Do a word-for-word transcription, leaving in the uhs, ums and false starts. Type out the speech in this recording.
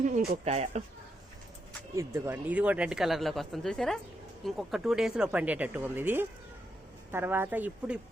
ఇంకొక కాయ ఇదిగోండి, ఇది కూడా రెడ్ కలర్లోకి వస్తుంది చూసారా. ఇంకొక టూ డేస్లో పండేటట్టు ఉంది ఇది. తర్వాత ఇప్పుడు.